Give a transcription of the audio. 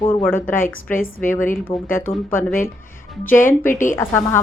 Vadodara express वेवरील बोगद्यातून Panvel JNPT असा.